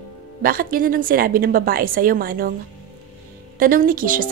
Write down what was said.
Bakit ganun ang sinabi ng babae sa'yo, Manong? Tanong ni Kisha.